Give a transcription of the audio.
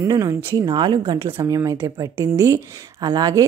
2 నుంచి 4 గంటల సమయం అయితే పట్టింది. అలాగే.